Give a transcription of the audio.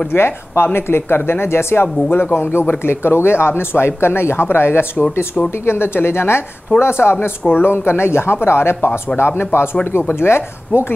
जो है वो आपने क्लिक कर देना है। जैसे आप गूगल अकाउंट के ऊपर क्लिक करोगे आपने स्वाइप करना है, यहाँ पर आएगा सिक्योरिटी, सिक्योरिटी के अंदर चले जाना है, थोड़ा सा आपने स्क्रॉल डाउन करना है, यहाँ पर आ रहा है पासवर्ड, आपने पासवर्ड के ऊपर जो है वो।